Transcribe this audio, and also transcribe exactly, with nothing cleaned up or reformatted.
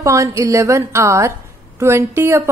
Upon eleven R, twenty.